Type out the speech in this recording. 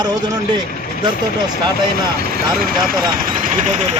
రోజు నుండి ఇద్దరితో స్టార్ట్ అయిన దారుడు జాతర ఈరోజు.